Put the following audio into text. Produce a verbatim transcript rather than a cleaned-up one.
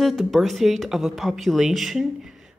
The birth rate of a population.